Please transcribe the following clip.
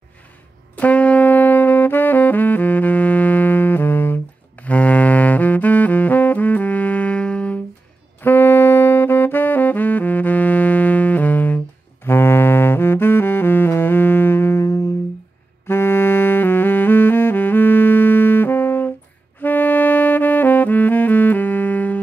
(no speech)